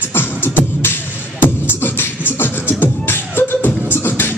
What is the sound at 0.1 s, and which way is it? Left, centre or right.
Beatboxing, left.